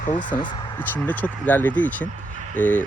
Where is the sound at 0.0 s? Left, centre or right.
Left.